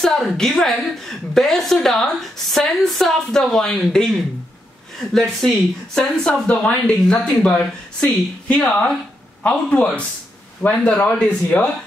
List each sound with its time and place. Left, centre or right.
0.0 s a woman's voice: centre
5.1 s a woman's voice: centre